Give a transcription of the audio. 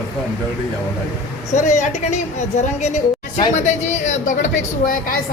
आमच्याकडे यावं लागेल. सर, या ठिकाणी जरांगेने नाशिकमध्ये जी दगडफेक सुरू आहे, काय?